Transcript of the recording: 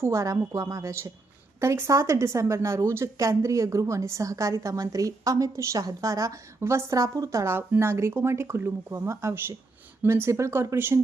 ફુવારા મૂકવામાં આવ્યા છે. તારીખ 7 ડિસેમ્બરના રોજ કેન્દ્રીય ગૃહ અને સહકારિતા મંત્રી અમિત શાહ દ્વારા વસ્ત્રાપુર તળાવ નાગરિકો માટે ખુલ્લું મૂકવામાં આવશે. Municipal corporation.